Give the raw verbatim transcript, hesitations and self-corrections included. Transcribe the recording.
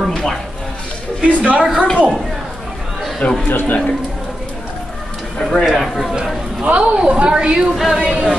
I'm like, he's not a cripple. Nope, just knackered. A great actor, that. Oh, are you having?